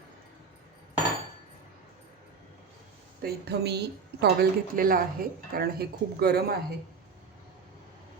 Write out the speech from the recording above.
तर इथं मी टॉवेल घेतलेला आहे, कारण हे खूप गरम आहे.